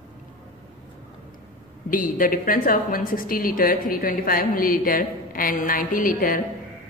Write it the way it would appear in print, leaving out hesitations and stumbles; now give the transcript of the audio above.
D. The difference of 160 liter, 325 milliliter and 90 liter.